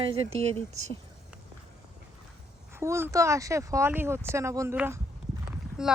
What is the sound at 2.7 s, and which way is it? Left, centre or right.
Speech, centre.